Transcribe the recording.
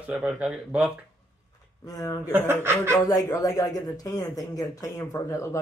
So everybody's got to get buffed. Yeah, get ready. Or they got to get a tan. They can get a tan for that. Look.